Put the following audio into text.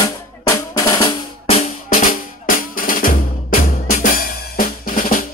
(no speech)